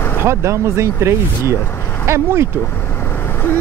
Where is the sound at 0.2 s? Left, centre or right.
Right.